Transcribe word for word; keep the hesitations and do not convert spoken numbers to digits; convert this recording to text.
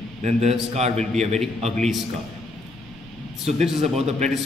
then the scar will be a very ugly scar. So this is about the platysma.